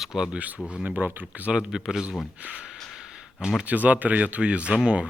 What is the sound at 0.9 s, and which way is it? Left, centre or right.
Speech, right.